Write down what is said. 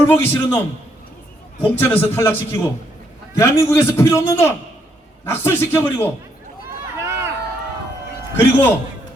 보기 싫은 놈 공천에서 탈락시키고 대한민국에서 필요 없는 놈 낙선시켜버리고 그리고.